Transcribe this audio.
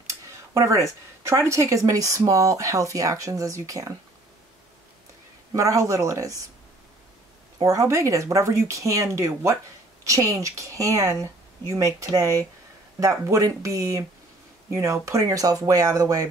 Whatever it is. Try to take as many small, healthy actions as you can. No matter how little it is. Or how big it is. Whatever you can do. What change can you make today that wouldn't be, you know, putting yourself way out of the way?